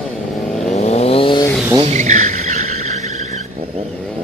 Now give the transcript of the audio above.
(no speech)